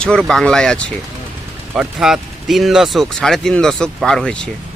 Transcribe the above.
বছর বাংলায় আছে, অর্থাৎ 3 দশক, 3.5 দশক পার হয়েছে।